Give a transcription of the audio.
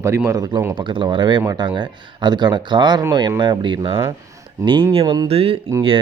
பரிமாறுறதுக்குலாம் உங்கள் பக்கத்தில் வரவே மாட்டாங்க. அதுக்கான காரணம் என்ன அப்படின்னா, நீங்கள் வந்து இங்கே.